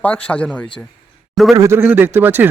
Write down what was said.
Park সাজানো হয়েছে। মণ্ডপের ভেতরে কিন্তু দেখতে পাচ্ছি।